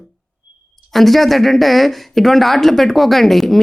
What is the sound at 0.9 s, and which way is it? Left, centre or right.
A woman's voice, centre.